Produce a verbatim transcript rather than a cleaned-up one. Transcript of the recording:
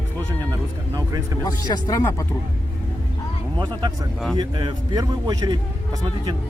Обслуживания на русском, на украинском языке. У вас Вся страна патруль. Ну, можно так сказать. Да. И э, в первую очередь посмотрите.